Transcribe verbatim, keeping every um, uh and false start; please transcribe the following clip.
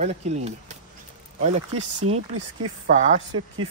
Olha que lindo. Olha que simples, que fácil, que